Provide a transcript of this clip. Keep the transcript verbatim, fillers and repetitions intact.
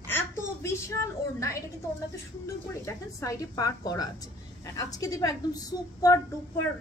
এত বিশাল ওড়না, এটা কিন্তু ওড়নাতে সুন্দর করে দেখেন সাইডে পার করা আছে। আজকে দিব একদম সুপার ডুপার।